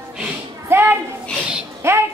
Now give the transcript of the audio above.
7, 8.